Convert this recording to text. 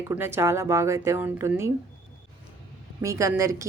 లేకుండా చాలా బాగా అయితే ఉంటుంది. మీకు అందరికీ.